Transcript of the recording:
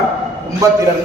கும்பத்திலிருந்து.